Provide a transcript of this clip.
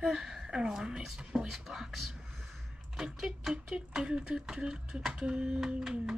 I don't want my voice blocks.